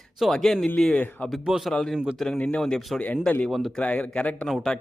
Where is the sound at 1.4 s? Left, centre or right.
Centre.